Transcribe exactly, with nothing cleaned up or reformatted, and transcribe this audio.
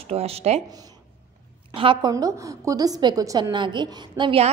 ಅಷ್ಟೇ ಹಾಕ್ಕೊಂಡು ಕುದಿಸ್ಬೇಕು ಚೆನ್ನಾಗಿ. ನಾವು.